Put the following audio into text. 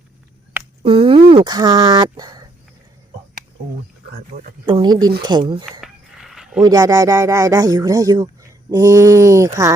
ขาด โอ้ยขาดหมด ตรงนี้ดินแข็ง อุ้ยได้ได้ได้ได้ได้อยู่ได้อยู่ นี่ขาด